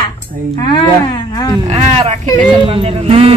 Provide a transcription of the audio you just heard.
हाँ, हाँ, राखी कैसे बांधे रहले।